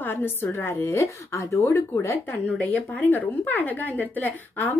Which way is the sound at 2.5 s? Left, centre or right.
Left.